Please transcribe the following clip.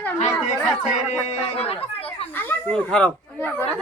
খাইতে খাইতে রে। তুমি খারাপ।